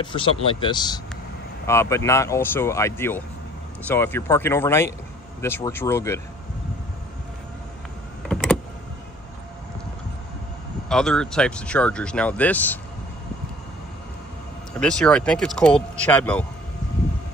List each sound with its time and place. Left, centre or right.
0.0 s speech: centre
8.3 s power windows: centre
10.9 s speech: centre
14.8 s speech: centre